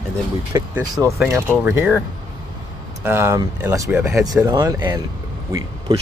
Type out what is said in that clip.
And then we pick this little thing up over here, unless we have a headset on, and we push.